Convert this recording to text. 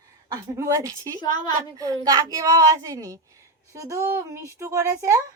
আমি বলছি সব আমি করেছি। কাকিমাও আসেনি, শুধু মিষ্টু করেছে।